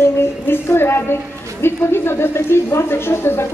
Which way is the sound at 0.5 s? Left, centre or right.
Left.